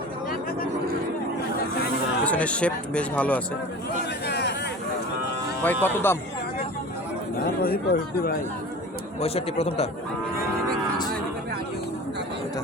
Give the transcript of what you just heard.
পিছনের শেপ বেশ ভালো আছে। ভাই, কত দাম? 65 ভাই। 65 প্রথমটা। এটা।